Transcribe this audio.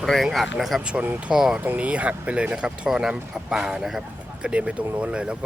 แรงอัดนะครับ ชนท่อตรงนี้หักไปเลยนะครับ ท่อน้ำประปานะครับ กระเด็นไปตรงโน้นเลยแล้วก็